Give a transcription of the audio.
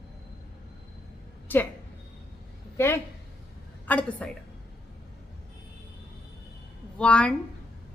10. Okay, അടുത്ത side. 1.